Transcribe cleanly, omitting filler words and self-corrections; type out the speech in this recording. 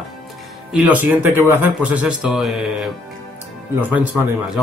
Y lo siguiente que voy a hacer pues es esto, los benchmarks y más. Ya.